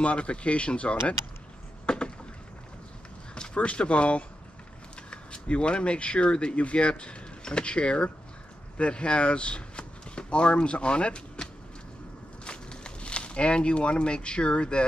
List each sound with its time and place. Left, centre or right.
0.0 s speech: left
1.9 s a sound: left
3.5 s speech: left
12.4 s speech: left